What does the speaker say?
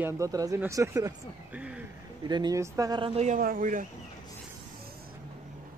Atrás de nosotros. Mira, niño, está agarrando ahí abajo, mira.